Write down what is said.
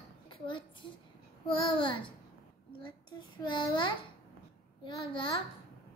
What is flower? What is flower? Yellow.